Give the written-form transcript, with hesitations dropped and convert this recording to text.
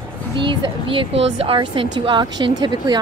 These vehicles are sent to auction typically on